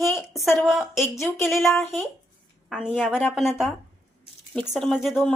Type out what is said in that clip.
हे सर्व एकजीव केलेलं आहे आणि यावर आपण आता मिक्सरमध्ये दोन.